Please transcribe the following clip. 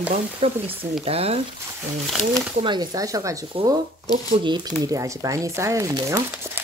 한번 풀어보겠습니다. 꼼꼼하게 싸셔가지고 뽁뽁이 비닐이 아주 많이 쌓여있네요.